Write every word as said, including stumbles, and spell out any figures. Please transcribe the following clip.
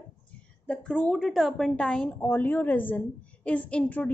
The crude turpentine oleoresin is introduced.